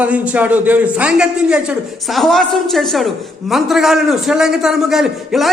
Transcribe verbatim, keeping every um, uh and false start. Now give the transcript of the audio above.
ఆరాధించాడు, దేవుని సాంగత్యం చేశాడు, సహవాసం చేశాడు. మంత్రగాళ్ళను, శ్రీలంకతనము గాలి ఇలా.